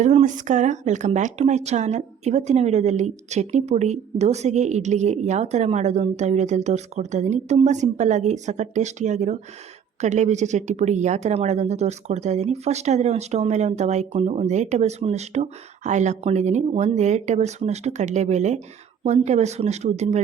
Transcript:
ಎಲ್ರಿಗೂ ನಮಸ್ಕಾರ, welcome back to my channel. ಇವತ್ತಿನ ವಿಡಿಯೋದಲ್ಲಿ ಚಟ್ನಿ ಪುಡಿ ದೋಸೆಗೆ, ಇಡ್ಲಿಗೆ ಯಾವ ಥರ ಮಾಡೋದು ಅಂತ ವಿಡಿಯೋದಲ್ಲಿ ತೋರಿಸ್ಕೊಡ್ತಾ ಇದ್ದೀನಿ. ತುಂಬ ಸಿಂಪಲ್ಲಾಗಿ ಸಖತ್ ಟೇಸ್ಟಿಯಾಗಿರೋ ಕಡಲೆ ಬೀಜ ಚಟ್ನಿ ಪುಡಿ ಯಾವ ಥರ ಮಾಡೋದು ಅಂತ ತೋರಿಸ್ಕೊಡ್ತಾ ಇದ್ದೀನಿ. ಫಸ್ಟ್ ಆದರೆ ಒಂದು ಸ್ಟವ್ ಮೇಲೆ ಒಂದು ತವಾ ಇಟ್ಕೊಂಡು ಒಂದು 2 ಟೇಬಲ್ ಸ್ಪೂನಷ್ಟು ಆಯಿಲ್ ಹಾಕ್ಕೊಂಡಿದ್ದೀನಿ. ಒಂದು 2 ಟೇಬಲ್ ಸ್ಪೂನಷ್ಟು ಕಡಲೆಬೇಳೆ, 1 ಟೇಬಲ್ ಸ್ಪೂನಷ್ಟು ಉದ್ದಿನಬೇಳೆ.